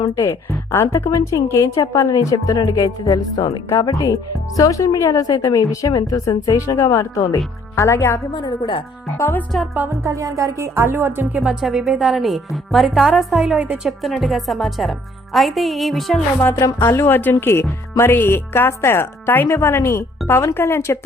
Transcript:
ఉంటే అంతకు మించి ఇంకేం చెప్పాలని చెప్తున్నట్టుగా అయితే తెలుస్తోంది. కాబట్టి సోషల్ మీడియాలో సైతం ఈ విషయం ఎంతో సెన్సేషన్ గా మారుతోంది. అలాగే అభిమానులు కూడా పవర్ స్టార్ పవన్ కళ్యాణ్ గారికి అల్లు అర్జున్ కి మధ్య విభేదాలని మరి తారాస్థాయిలో అయితే చెప్తున్నట్టుగా సమాచారం. అయితే ఈ విషయంలో మాత్రం అల్లు అర్జున్ కి మరి కాస్త టైం ఇవ్వాలని పవన్ కళ్యాణ్ చెప్తున్నారు.